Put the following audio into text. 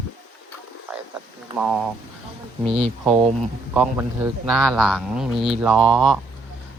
ไฟตัดหมอก มีพรมกล้องบันทึกหน้าหลัง มีล้อ